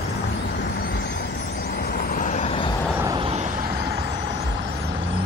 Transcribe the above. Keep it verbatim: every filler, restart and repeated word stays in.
(no speech)